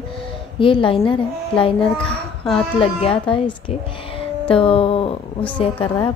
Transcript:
ये लाइनर है, लाइनर का हाथ लग गया था इसके, तो उससे कर रहा है।